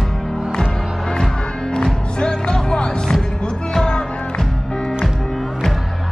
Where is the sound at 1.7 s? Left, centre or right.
Left.